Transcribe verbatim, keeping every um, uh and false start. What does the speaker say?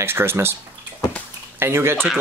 Next Christmas. And you'll get tickled.